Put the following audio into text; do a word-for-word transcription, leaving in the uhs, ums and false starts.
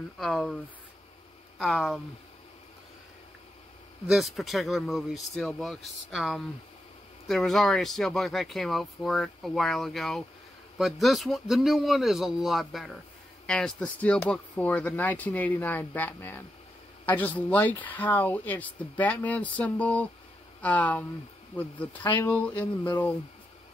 Of um, this particular movie, Steelbooks. Um, there was already a steelbook that came out for it a while ago, but this one, the new one, is a lot better. And it's the steelbook for the nineteen eighty-nine Batman. I just like how it's the Batman symbol um, with the title in the middle.